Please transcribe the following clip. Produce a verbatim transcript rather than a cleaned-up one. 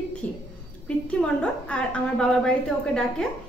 পৃথ্বী, পৃথ্বী মণ্ডল। আর আমার বাবার বাড়িতে ওকে ডাকে।